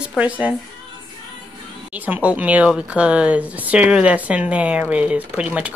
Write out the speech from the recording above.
Person. Eat some oatmeal because the cereal that's in there is pretty much.